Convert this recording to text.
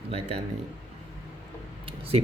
รายการนี้